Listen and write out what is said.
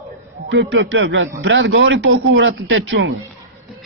Пе, пе, пе, брат. Брат, говори по-хубаво, брат, те чувам.